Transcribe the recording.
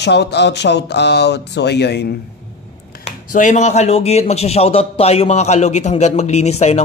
Shout out, shout out. So, ayan. So, ayun mga kalugit, magsha-shoutout tayo mga kalugit hanggat maglinis tayo ng